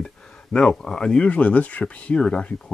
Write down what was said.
Now, unusually in this chip here, it actually